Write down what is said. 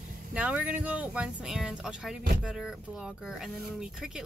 Now we're gonna go run some errands. I'll try to be a better vlogger, and then when we Cricut